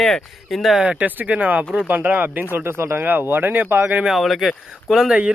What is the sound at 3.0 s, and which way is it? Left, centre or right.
Speech, right.